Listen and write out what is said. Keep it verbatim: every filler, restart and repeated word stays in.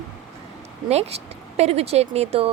Next పెరుగు చట్నీతో.